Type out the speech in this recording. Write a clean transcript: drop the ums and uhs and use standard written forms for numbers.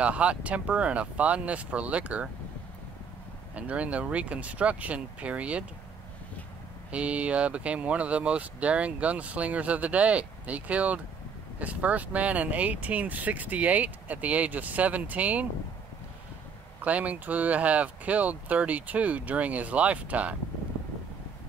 A hot temper and a fondness for liquor, and during the Reconstruction period, he became one of the most daring gunslingers of the day. He killed his first man in 1868 at the age of 17, claiming to have killed 32 during his lifetime.